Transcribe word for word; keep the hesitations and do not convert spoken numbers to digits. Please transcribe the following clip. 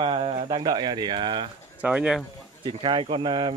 Đang đợi để Chào anh em. Triển khai con.